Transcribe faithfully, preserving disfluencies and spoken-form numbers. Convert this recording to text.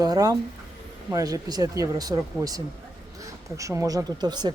Кілограм, майже п'ятдесят євро, сорок вісім. Так що можна тут все.